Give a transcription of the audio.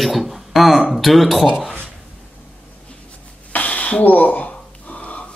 Du coup, 1, 2, 3. Wow.